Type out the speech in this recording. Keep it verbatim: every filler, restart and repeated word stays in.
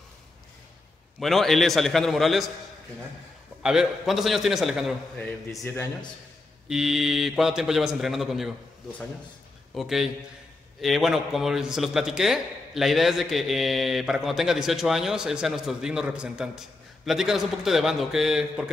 Bueno, él es Alejandro Morales. ¿Qué tal? A ver, ¿cuántos años tienes, Alejandro? Eh, diecisiete años. ¿Y cuánto tiempo llevas entrenando conmigo? Dos años. Ok. Eh, bueno, como se los platiqué, la idea es de que eh, para cuando tenga dieciocho años, él sea nuestro digno representante. Platícanos un poquito de bando, ¿qué, por qué